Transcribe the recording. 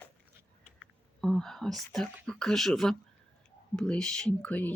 О, ось так покажу вам ближченько її.